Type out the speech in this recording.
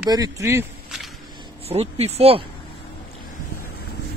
Berry tree fruit before.